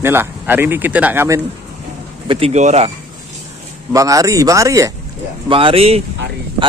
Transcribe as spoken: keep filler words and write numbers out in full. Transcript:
Inilah, hari ini kita nak ngamen bertiga orang. Bang Ari, Bang Ari ya? Ya. Bang Ari, Ari.